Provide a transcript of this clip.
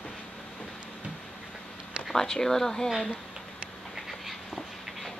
Watch your little head.